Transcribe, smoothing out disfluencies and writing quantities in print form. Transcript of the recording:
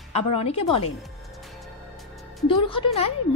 আবার অনেকে বলেন দুর্ঘটনায়।